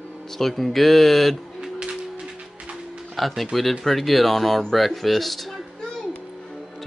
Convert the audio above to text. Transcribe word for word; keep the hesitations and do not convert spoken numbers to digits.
It's looking good. I think we did pretty good on our breakfast.